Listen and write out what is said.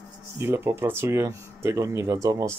Ile popracuje, tego nie wiadomo.